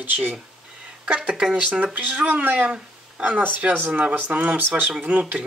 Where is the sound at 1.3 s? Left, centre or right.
Centre.